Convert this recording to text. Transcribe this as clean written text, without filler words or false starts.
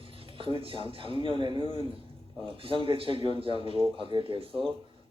그 작년에는 비상대책위원장으로 가게 돼서.